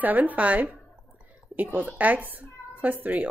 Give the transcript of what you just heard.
75 equals x plus 3.